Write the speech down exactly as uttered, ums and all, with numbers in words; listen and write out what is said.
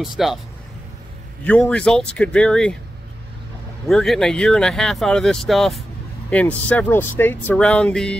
Stuff. Your results could vary. We're getting a year and a half out of this stuff in several states around the